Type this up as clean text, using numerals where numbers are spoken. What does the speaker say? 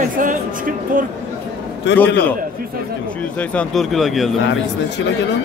4 kilo. 384 kilo keldi. Narigisi necha kilo keldi?